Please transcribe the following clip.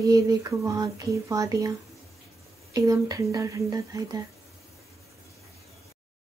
ये देखो वहाँ की वादियाँ, एकदम ठंडा ठंडा था इधर।